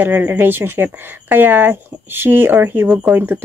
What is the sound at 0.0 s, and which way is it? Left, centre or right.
Speech, right.